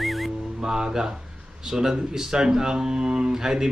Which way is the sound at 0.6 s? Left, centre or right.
Centre.